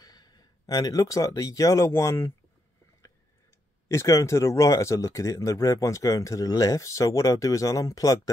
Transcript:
And it looks like the yellow one is going to the right as I look at it, and the red one's going to the left. So what I'll do is I'll unplug